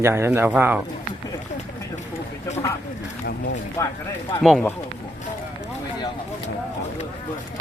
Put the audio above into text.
ใหญ่นั่นเอาผ้าออก ม่งบ่